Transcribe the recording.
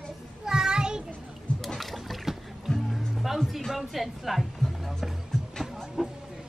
Slide. Bouncy, bouncy and slide.